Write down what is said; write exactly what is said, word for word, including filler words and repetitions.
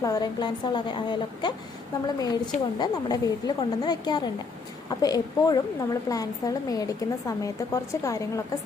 Flowering പ്ലാന്റ്സുകളായാലൊക്കെ നമ്മൾ മേടിച്ച് കൊണ്ട് നമ്മുടെ വീട്ടിൽ കൊണ്ടുവന്ന് വെക്കാറുണ്ട്. അപ്പോൾ എപ്പോഴും നമ്മൾ പ്ലാന്റ്സുകൾ മേടിക്കുന്ന സമയത്ത് കുറച്ച് കാര്യങ്ങളൊക്കെ.